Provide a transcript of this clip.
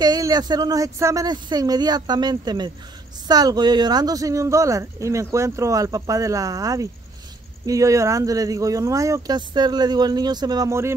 Que irle a hacer unos exámenes inmediatamente. Me salgo yo llorando sin ni un dólar y me encuentro al papá de la Abby. Y yo llorando le digo, yo no hay qué hacer, le digo, el niño se me va a morir.